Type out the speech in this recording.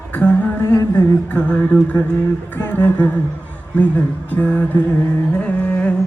കാണേണ്ട കാടുകൾ കരകൾ നിലയ്ക്കാതെ.